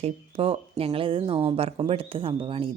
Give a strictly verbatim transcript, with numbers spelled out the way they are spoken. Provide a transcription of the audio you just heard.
ഇപ്പോൾ ഞങ്ങളിത് നോമ്പറക്കുമ്പോൾ എടുത്ത സംഭവമാണ്.